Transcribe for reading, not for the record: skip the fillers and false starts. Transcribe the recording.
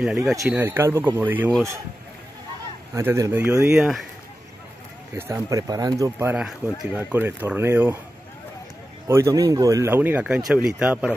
En la Liga China del Calvo, como lo dijimos antes del mediodía, que están preparando para continuar con el torneo hoy domingo, la única cancha habilitada para